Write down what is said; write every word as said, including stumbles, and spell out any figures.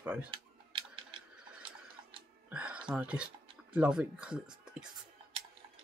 Suppose. I just love it because it's, it's